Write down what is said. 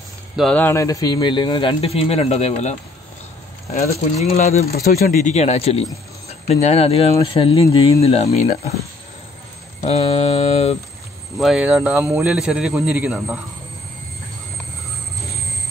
അതാണ് എന്റെ ഫീമെയിൽ. ഇങ്ങനെ രണ്ട് ഫീമെയിലുണ്ട് അതേപോലെ. അതിനകത്ത് കുഞ്ഞുങ്ങളത് പ്രസവിച്ചുകൊണ്ടിരിക്കുകയാണ് ആക്ച്വലി. പിന്നെ ഞാൻ അധികം അങ്ങനെ ശല്യം ചെയ്യുന്നില്ല മീനെ. ഏതാണ്ട് ആ മൂലയിൽ ചെറിയൊരു കുഞ്ഞിരിക്കുന്നുണ്ടോ.